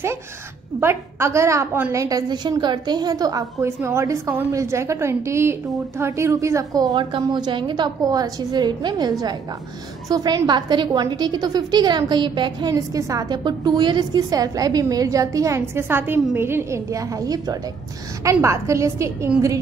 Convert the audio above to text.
से। बट अगर आप ऑनलाइन ट्रांजेक्शन करते हैं तो आपको इसमें और डिस्काउंट मिल जाएगा, 20 to 30 rupees आपको और कम हो जाएंगे, तो आपको और अच्छे से रेट में मिल जाएगा। सो फ्रेंड, बात करें क्वांटिटी की तो 50 ग्राम का ये पैक है एंड इसके साथ ही आपको 2 ईयर इसकी सेल्फ लाइफ भी मिल जाती है एंड इसके साथ ही मेड इन इंडिया है ये प्रोडक्ट। एंड बात कर ले इसके इंग्रेडिएंट।